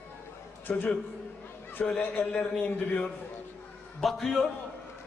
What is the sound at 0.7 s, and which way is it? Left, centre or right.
A man's voice, left.